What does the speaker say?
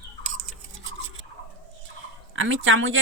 আমি চামচের।